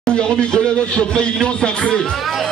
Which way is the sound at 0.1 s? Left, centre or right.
Left.